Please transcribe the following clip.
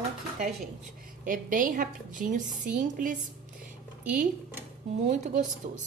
Aqui, tá, gente? É bem rapidinho, simples e muito gostoso.